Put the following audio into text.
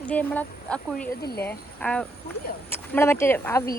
ഇത് നമ്മളെ ആ കുഴി ഇതില്ലേ, ആ നമ്മളെ മറ്റേ ആ.